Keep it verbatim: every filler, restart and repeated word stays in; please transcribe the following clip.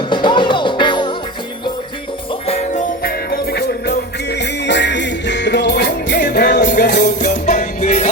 বললো ছিল ঠিক, ও বললো আমি করলাম কি, রঙ্গে ভাঙ্গা নৌকা পাইতে।